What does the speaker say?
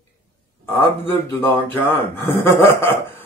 I've lived a long time.